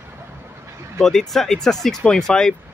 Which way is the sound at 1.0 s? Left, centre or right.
Centre.